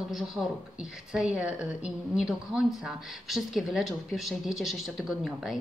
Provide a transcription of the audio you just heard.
Dużo chorób i chce je i nie do końca wszystkie wyleczył w pierwszej diecie sześciotygodniowej.